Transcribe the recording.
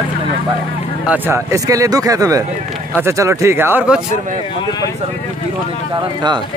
नहीं हो पाया। अच्छा, इसके लिए दुख है तुम्हें? अच्छा चलो ठीक है, और कुछ? मंदिर परिसर में भीड़ होने के कारण। हाँ।